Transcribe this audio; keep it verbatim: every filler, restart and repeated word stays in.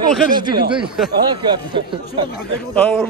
واخا جدك هكا.